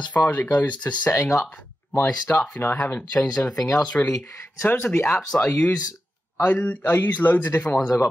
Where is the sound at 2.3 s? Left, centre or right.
Left.